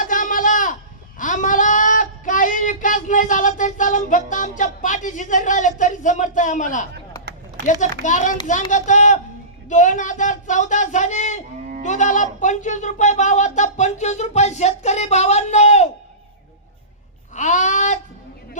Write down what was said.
आम्हाला आम्हाला काही विकास नाही झाला तरी चालेल, फक्त आमच्या पाठीशी जरी राहिले तरी समर्थ आहे आम्हाला. याचं कारण सांगत, 2014 साली दुधाला 25 रुपये भाव, आता 25 रुपये. शेतकरी भावांनो, आज.